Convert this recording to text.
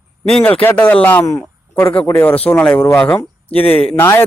நீங்கள் கேட்டதெல்லாம் கொடுக்கக்கூடிய ஒரு சூழ்நிலை உருவாகும். இது நியாய.